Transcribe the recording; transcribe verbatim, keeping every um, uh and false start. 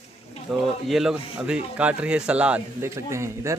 तो ये लोग अभी काट रही है सलाद, देख सकते हैं इधर।